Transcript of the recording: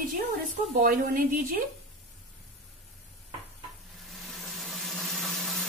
और इसको बॉईल होने दीजिए।